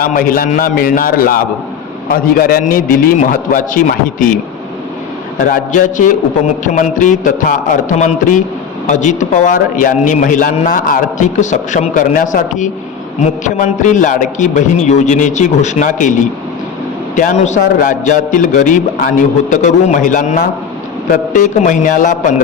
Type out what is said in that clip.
महिलांना मिळणार लाभ, अधिकाऱ्यांनी दिली महत्त्वाची माहिती. राज्याचे उपमुख्यमंत्री तथा अर्थमंत्री अजित पवार यांनी महिलांना आर्थिक सक्षम करण्यासाठी मुख्यमंत्री लाडकी बहीण योजनेची घोषणा केली. त्यानुसार राज्यातील गरीब आणि होतकरू महिलांना प्रत्येक महिन्याला 15